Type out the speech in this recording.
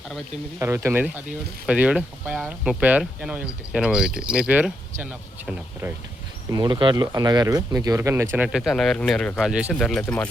69. 69. 17. 17. 36. 36. 81. 81. మీ పేరు? చిన్నప్ప. చిన్నప్ప, రైట్. ఈ మూడు కార్డులు అన్నగారివి. మీకు ఎవరికైనా నచ్చినట్టయితే అన్నగారికి నేరుగా కాల్ చేసి ధరలు అయితే మాట్లాడు.